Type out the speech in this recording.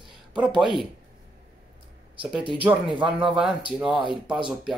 Però poi, sapete, i giorni vanno avanti, no? Il puzzle piano